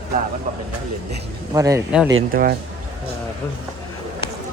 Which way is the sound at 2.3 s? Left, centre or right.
Right.